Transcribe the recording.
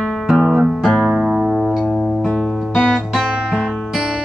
(no speech)